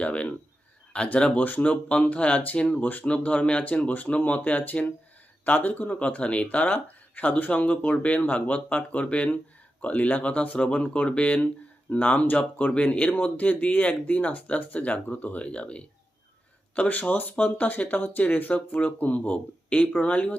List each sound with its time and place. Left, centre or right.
0.0 s speech: left
1.7 s speech: left
2.8 s speech: left
17.0 s speech: left